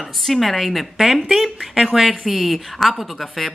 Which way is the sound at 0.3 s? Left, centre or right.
Centre.